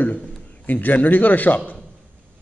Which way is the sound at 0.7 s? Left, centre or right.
Left.